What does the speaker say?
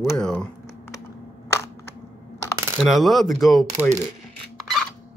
Well. And I love the gold plated.